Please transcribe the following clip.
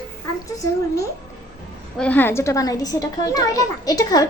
আমি তো শুনি। ওই হ্যাঁ, যেটা বানাই দিছি এটা খাও, এটা খাও।